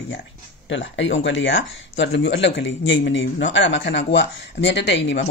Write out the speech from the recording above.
ရပြီတွေ့လား။အဲ့ဒီအုံကွက်လေးကသူကဒီလိုမျိုးအလှုပ်ကလေးငြိမ်မနေဘူးနော်။အဲ့ဒါမှခန္ဓာကိုယ်ကအမြဲတက်တက်ကြီးနေမှာ။